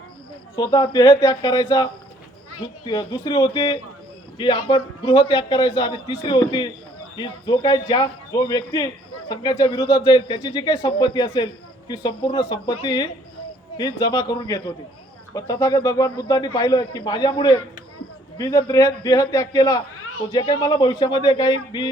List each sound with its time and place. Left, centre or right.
0.5 s a man's voice: centre